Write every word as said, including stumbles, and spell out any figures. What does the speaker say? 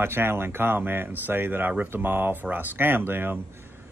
My channel and comment and say that I ripped them off or I scammed them.